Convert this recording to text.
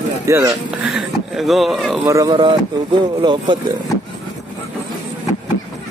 Iya toh. Engko moro-moro tuku lopet ya.